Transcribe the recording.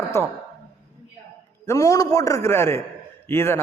அர்த்தம். இது 3 போட்டிருக்கிறாரு. இதை.